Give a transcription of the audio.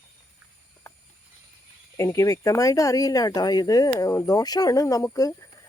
എനിക്ക് വ്യക്തമായിട്ട് അറിയില്ല കേട്ടോ. ഇത് ദോഷമാണ് നമുക്ക്.